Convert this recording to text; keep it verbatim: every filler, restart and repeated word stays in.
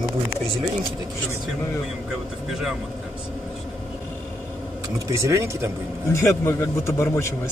Мы будем теперь зелененькие такие, что ли? Теперь мы будем как будто в пижамах там все начнем. Мы теперь зелененькие там будем? Нет, мы как будто бормочем во.